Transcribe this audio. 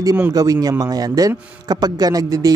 Mong gawin yung mga yan. Then, kapag ka nagde-daily